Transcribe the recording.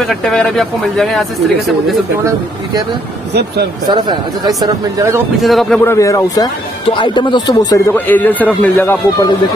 कट्टे वगैरह भी आपको मिल जाएंगे यहाँ से इस तरीके से देख सकते हो। मतलब ये क्या है? सर्फ है। अच्छा भाई सर्फ मिल जाएगा। तो पीछे तक अपना पूरा वेयर हाउस है। तो आइटम है दोस्तों बहुत सारी। देखो एरियल सर्फ मिल जाएगा आपको ऊपर तक।